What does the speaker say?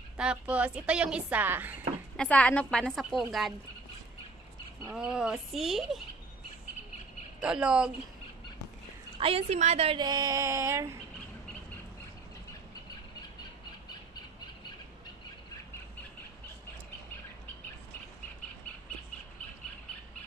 Tapos, ito yung isa. Nasa ano pa, nasa pugad. Oh, see? Tulog. Ayun si Mother there.